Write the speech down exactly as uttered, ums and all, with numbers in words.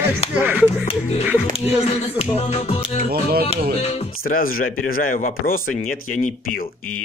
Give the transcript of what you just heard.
Сразу же опережаю вопросы, нет, я не пил. И